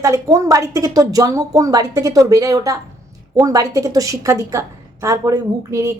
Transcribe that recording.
তাহলে কোন বাড়ির থেকে তোর জন্ম, কোন বাড়ির থেকে তোর বেড়ে ওঠা, কোন বাড়ি থেকে তোর শিক্ষা দীক্ষা? তারপরে মুখ নেড়ে।